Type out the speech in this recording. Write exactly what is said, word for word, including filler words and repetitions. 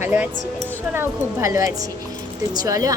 ভালো আছি, সোনাও খুব ভালো আছি। তো চলো।